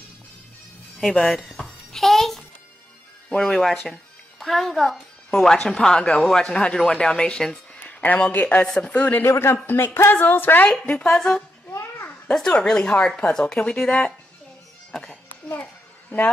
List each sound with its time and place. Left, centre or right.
1.1 s a sound: centre
3.3 s music: centre
3.5 s a child's voice: centre
8.3 s speech: left
8.6 s speech: centre
8.9 s speech: left
9.2 s speech: left
10.9 s a child's voice: centre
15.5 s a sound: left